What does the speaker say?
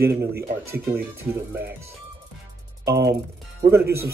Legitimately articulated to the max. We're going to do some